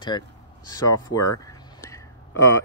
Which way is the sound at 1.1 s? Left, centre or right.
Left.